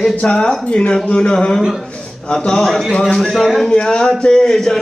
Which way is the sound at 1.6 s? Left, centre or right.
Centre.